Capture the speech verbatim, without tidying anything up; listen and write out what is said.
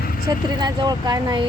छत्री नाही जवळ, काय नाही.